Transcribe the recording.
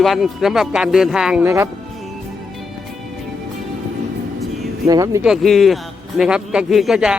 วันสำหรับการเดินทางนะครับ นี่ก็คือนะครับกลางคืนก็จะ